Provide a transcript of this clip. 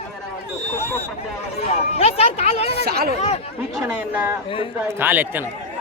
ಒಂದು ಖೋಖೋ ಪಂದ್ಯಾವಳಿಯ ವೀಕ್ಷಣೆಯನ್ನ ಕಾಲು ಎತ್ತೇನ.